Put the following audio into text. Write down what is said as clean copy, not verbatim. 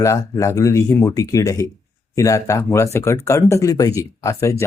लागलेली ही मोठी कीड आहे, हिला आता मुळासकट काढून टाकली पाहिजे असं.